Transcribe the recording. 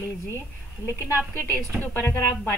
लीजिए, लेकिन आपके टेस्ट के ऊपर अगर आप।